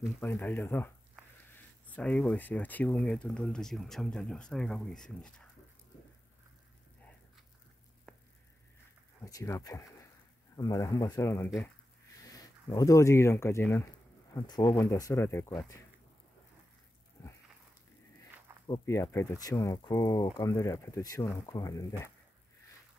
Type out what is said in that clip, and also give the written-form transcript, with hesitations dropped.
눈발이 날려서 쌓이고 있어요. 지붕에도 눈도 지금 점점 좀 쌓여가고 있습니다. 집 앞에 한마당 한번 썰었는데 어두워지기 전까지는 한 두어 번 더 썰어야 될 것 같아요. 뽀삐 앞에도 치워놓고 깜돌이 앞에도 치워놓고 했는데.